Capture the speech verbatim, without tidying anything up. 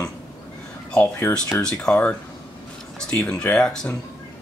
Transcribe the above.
Paul Pierce jersey card. Steven Jackson.